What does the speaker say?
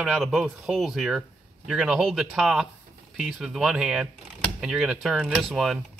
Coming out of both holes here, you're going to hold the top piece with one hand, and you're going to turn this one.